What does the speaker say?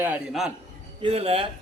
விளையாடினான். இதில்.